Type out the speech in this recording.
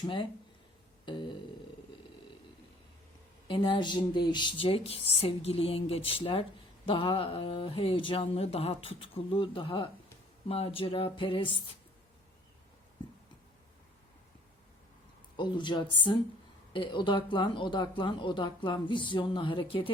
Enerjin değişecek sevgili yengeçler. Daha heyecanlı, daha tutkulu, daha macera perest olacaksın. Odaklan, odaklan, odaklan, vizyonla hareket.